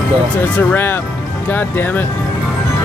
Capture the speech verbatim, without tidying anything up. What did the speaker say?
It's, it's a wrap. God damn it.